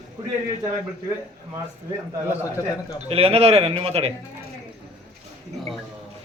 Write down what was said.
ಕುಡಿಯೋ ನೀರು ಚೆನ್ನಾಗಿ ಬಿಡ್ತೀವಿ, ಮಾಡಿಸ್ತೀವಿ ಅಂತ ಎಲ್ಲ ಅಷ್ಟೇ. ಇಲ್ಲಿ ಗಂಗಾಧರ್, ನೀವು ಮಾತಾಡಿ.